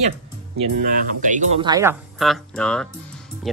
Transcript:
Nha. Nhìn không kỹ cũng không thấy đâu ha. Đó.